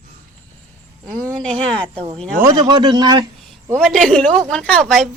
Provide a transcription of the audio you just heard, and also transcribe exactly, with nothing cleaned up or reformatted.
อืมได้ห้าตัวพี่น้อง โอ้จะพอดึงนะ โอ้มาดึงลูกมันเข้าไป